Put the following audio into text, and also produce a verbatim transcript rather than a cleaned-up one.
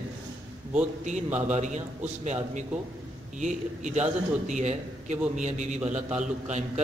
वो तीन माहवारियाँ, उसमें आदमी को ये इजाज़त होती है कि वो मियाँ बीवी वाला ताल्लुक़ कायम कर।